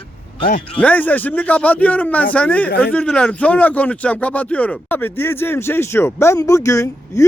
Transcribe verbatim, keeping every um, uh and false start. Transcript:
Heh. Neyse şimdi kapatıyorum ben Bak seni. İbrahim- Özür dilerim. Sonra konuşacağım. Kapatıyorum. Abi diyeceğim şey şu. Ben bugün